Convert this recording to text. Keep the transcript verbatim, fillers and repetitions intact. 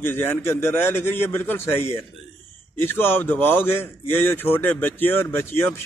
के जहन के अंदर है, लेकिन ये बिल्कुल सही है। इसको आप दबाओगे, ये जो छोटे बच्चे और बच्चियां।